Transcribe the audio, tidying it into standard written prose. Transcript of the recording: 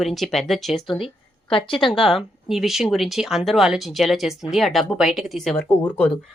గురించి పెద్ద చేస్తుంది. ఖచ్చితంగా ఈ విషయం గురించి అందరూ ఆలోచించేలా చేస్తుంది. ఆ డబ్బు బయటకు తీసే వరకు ఊరుకోదు.